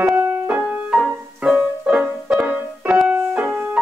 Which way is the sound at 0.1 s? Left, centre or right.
Right.